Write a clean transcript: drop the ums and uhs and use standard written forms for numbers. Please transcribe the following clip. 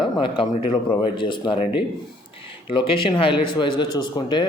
మన కమ్యూనిటీలో ప్రొవైడ్ చేస్తున్నారండి. లొకేషన్ హైలైట్స్ వైజ్గా చూసుకుంటే.